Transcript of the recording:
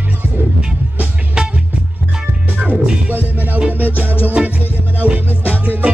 Well, him and I will me judge, I wanna see him and I will me start it.